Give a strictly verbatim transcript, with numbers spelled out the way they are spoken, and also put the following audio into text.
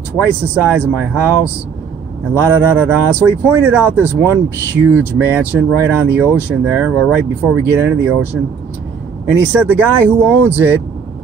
Twice the size of my house, and la da da da da. So he pointed out this one huge mansion right on the ocean there, or right before we get into the ocean. And he said the guy who owns it